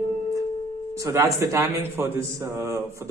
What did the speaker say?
So that's the timing for this for